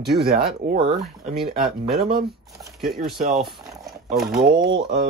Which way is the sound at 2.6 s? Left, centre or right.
Centre.